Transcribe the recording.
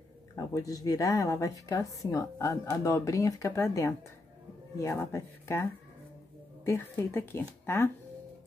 Eu vou desvirar, ela vai ficar assim, ó, a dobrinha fica pra dentro. E ela vai ficar perfeita aqui, tá?